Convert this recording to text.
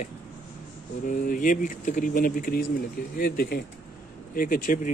और ये भी तकरीबन अभी क्रीज में लगे। ये देखें, एक अच्छे।